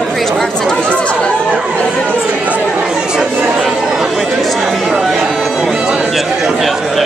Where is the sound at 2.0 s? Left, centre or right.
Right.